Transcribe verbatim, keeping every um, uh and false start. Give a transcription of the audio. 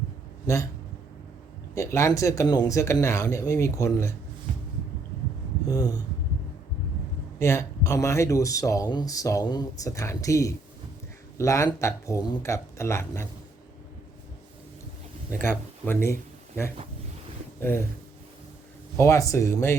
นะ เนี่ยร้านเสื้อกันหนงเสื้อกันหนาวเนี่ยไม่มีคนเลย เออ เนี่ยเอามาให้ดูสองสองสถานที่ ร้านตัดผมกับตลาดนัด นะครับ วันนี้นะ เออ เพราะว่าสื่อไม่